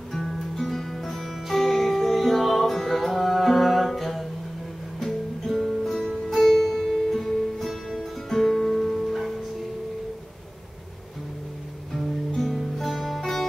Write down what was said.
ที่เธอยอมรักกัน